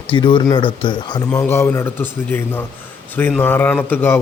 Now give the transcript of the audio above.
തിരൂരിനടുത്ത് ഹനുമാങ്കാവിനടുത്ത് സ്ഥിതി ചെയ്യുന്ന ശ്രീ നാറാണത്തുകാവ്.